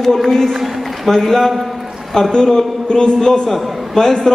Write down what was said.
Hugo Luis Aguilar, Arturo Cruz Loza. Maestro.